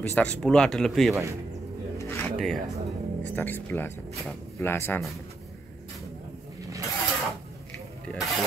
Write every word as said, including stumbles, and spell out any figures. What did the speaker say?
Sekitar sepuluh ada lebih ya Pak ya? Ada ya. Sekitar sebelas, berapa? Belasan. Di.